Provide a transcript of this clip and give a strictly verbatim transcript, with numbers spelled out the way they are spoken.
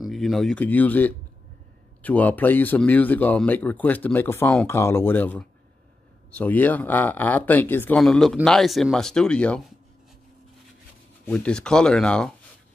You know, you could use it to uh, play you some music or make requests to make a phone call or whatever. So yeah, I, I think it's gonna look nice in my studio with this color and all.